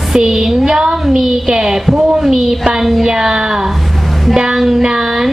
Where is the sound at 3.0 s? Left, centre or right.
Right.